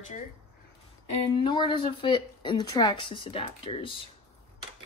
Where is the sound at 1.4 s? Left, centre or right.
Centre.